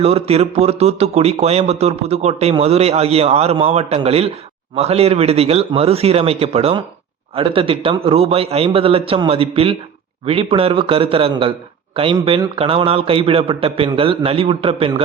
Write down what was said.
திருப்பூர், தூத்துக்குடி, கோயம்புத்தூர், புதுக்கோட்டை, மதுரை ஆகிய 6 மாவட்டங்களில் மகளிர் விடுதிகள் மறுசீரமைக்கப்படும். அடுத்த திட்டம் ரூபாய் 50 லட்சம் மதிப்பில் விழிப்புணர்வு கருத்தரங்கள். கைம்பெண், கணவனால் கைவிடப்பட்ட பெண்கள், நலிவுற்ற பெண்கள்.